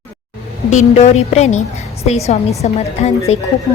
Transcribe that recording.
दिंडोरी प्रणित श्री स्वामी समर्थांचे खूप.